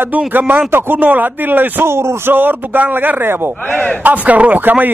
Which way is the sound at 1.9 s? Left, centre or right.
Right.